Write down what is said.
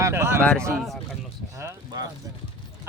બારસી. હા.